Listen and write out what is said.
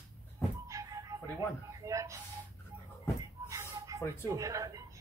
41. 42.